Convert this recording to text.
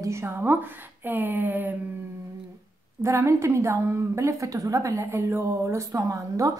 Diciamo, veramente mi dà un bel effetto sulla pelle e lo sto amando.